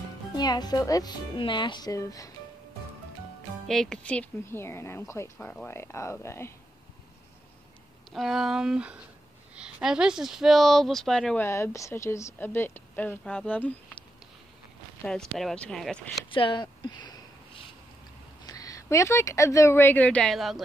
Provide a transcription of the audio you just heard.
Yeah, so it's massive. Yeah, you can see it from here, and I'm quite far away. Okay. And the place is filled with spider webs, which is a bit of a problem. Because spider webs are kind of gross. So, we have like the regular dialogue.